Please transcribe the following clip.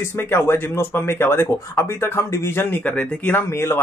इसमें क्या हुआ है, जिम्नोस्पर्म में क्या हुआ, देखो अभी तक हम डिवीजन नहीं कर रहे थे कि ना मेल।